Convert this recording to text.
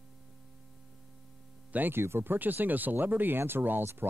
Thank you for purchasing a Celebrity Answeralls product.